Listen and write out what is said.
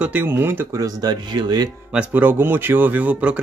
Eu tenho muita curiosidade de ler, mas por algum motivo eu vivo procrastinando.